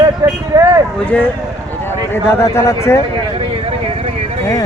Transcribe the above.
ওই যে এই দাদা চালাচ্ছে। হ্যাঁ।